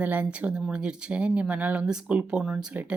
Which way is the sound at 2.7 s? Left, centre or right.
Centre.